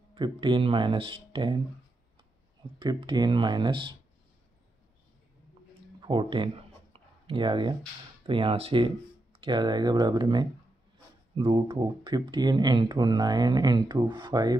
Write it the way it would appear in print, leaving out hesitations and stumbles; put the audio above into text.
15 minus 10, 15 minus 14, ये आ गया। तो यहाँ से क्या आ जाएगा बराबर में root of 15 into 9 into 5।